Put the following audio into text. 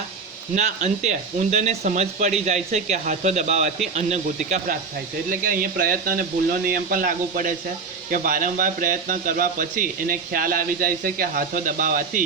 ના અંતે ઉંદરને સમજ પડી જાય છે કે હાથો દબાવવાથી અન્ન ગુટિકા પ્રાપ્ત થાય છે. એટલે કે અહીંયા પ્રયત્ન અને ભૂલનો નિયમ પણ લાગુ પડે છે કે વારંવાર પ્રયત્ન કરવા પછી એને ખ્યાલ આવી જાય છે કે હાથો દબાવવાથી.